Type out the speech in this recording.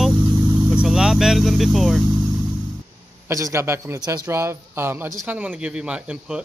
Looks a lot better than before. I just got back from the test drive. I just kind of want to give you my input.